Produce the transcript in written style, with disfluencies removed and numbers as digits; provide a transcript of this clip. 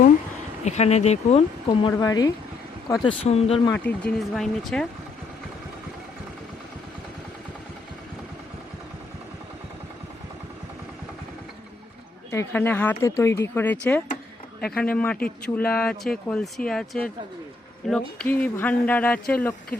এখানে দেখুন কোমর বাড়ি কত সুন্দর মাটির জিনিস বানিয়েছে। এখানে হাতে তৈরি করেছে। এখানে মাটির চুলা আছে, কলসি আছে, লক্ষ্মী ভান্ডার আছে, লক্ষ্মীর।